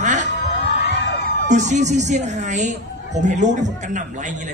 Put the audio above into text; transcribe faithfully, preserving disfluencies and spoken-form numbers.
ฮะ กุชชี่ที่เซี่ยงไฮ้ผมเห็นรูปที่ผมกระหน่ำไลค์อย่างนี้เลย。